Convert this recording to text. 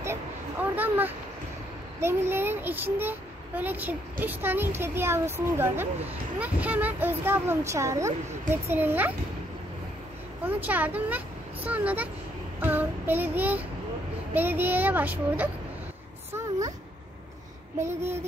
Orada ama demirlerin içinde böyle üç tane kedi yavrusunu gördüm. Ve hemen Özge ablamı çağırdım. Veteriner. Onu çağırdım ve sonra da belediyeye başvurduk. Sonra belediyede.